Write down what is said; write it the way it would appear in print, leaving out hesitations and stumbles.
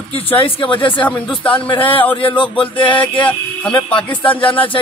की चॉइस के वजह से हम हिंदुस्तान में रहे और ये लोग बोलते हैं कि हमें पाकिस्तान जाना चाहिए।